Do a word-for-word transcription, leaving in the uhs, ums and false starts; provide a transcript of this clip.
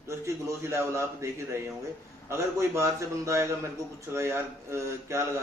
तो इसकी glossy level आप देख ही रहे होंगे। अगर कोई बाहर से बंदा आएगा, मेरे को पूछेगा यार आ, क्या लगा।